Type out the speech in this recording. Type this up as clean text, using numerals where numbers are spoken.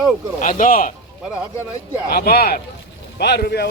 આ 10. મારા હગાના 11. આ 12, 12 રૂપિયા.